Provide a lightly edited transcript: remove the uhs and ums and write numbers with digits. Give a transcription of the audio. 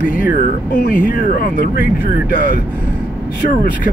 A year, only here on the Ranger Service.